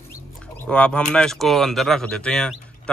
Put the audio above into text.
तो अब हम ना इसको अंदर रख देते हैं।